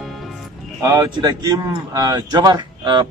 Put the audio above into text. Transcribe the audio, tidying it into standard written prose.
چې دا کیم جبر.